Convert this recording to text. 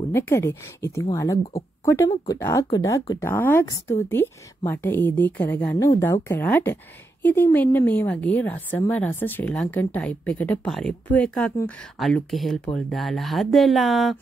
කරේ. ඉතින් ඔයාලා ඔක්කොටම ගොඩාක් ගොඩාක් ගොඩාක් ස්තුතියි මට ඒ දේ කරගන්න උදව් කරාට. ඉතින් මෙන්න මේ වගේ රසම රස ශ්‍රී ලංකන් ටයිප් එකට පරිප්පු එකක් අලු කෙහෙල් පොල් දාලා හදලා.